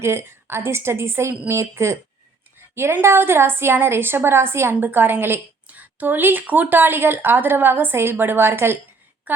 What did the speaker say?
அதிர்ஷ்ட திசை மேற்கு. இரண்டாவது ராசியான ரிஷபராசி அன்புக்காரங்களே, தொழில் கூட்டாளிகள் ஆதரவாக செயல்படுவார்கள்.